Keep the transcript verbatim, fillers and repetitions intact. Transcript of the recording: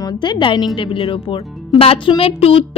মধ্যে ডাইনিং টেবিলের ওপর। বাথরুমের টুথ।